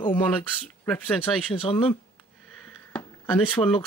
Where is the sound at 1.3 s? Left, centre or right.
Centre.